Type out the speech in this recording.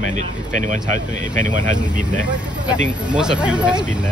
Recommend it if anyone hasn't been there. I think most of you has been there.